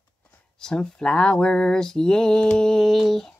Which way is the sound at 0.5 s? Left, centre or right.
Centre.